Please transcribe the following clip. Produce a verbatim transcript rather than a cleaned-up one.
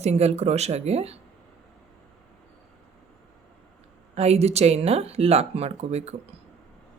Single ಕ್ರೋಶಾಗೆ ಐದು ಚೈನ್ನ lock ಮಾಡ್ಕೋಬೇಕು.